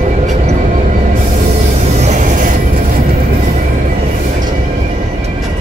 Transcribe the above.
(no speech)